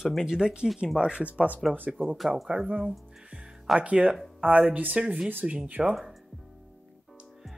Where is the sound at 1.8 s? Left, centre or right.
Right.